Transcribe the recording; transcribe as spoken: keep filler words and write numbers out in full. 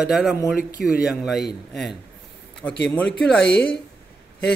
Dalam molekul yang lain kan. Okey, molekul air.